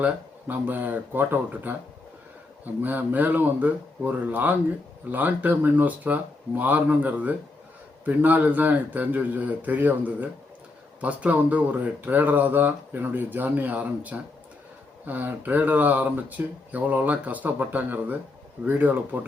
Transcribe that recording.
நம்ம கோட்டை விட்டுட்டேன். மேலும் வந்து ஒரு லாங் டேர்ம் இன்வெஸ்டராக மாறணுங்கிறது பின்னாளில் தான் எனக்கு தெரிய வந்தது. ஃபஸ்ட்டில் வந்து ஒரு ட்ரேடராக தான் என்னுடைய ஜேர்னியை ஆரம்பித்தேன். ட்ரேடராக ஆரம்பித்து எவ்வளோலாம் கஷ்டப்பட்டேங்கிறது வீடியோவில் போட்டு.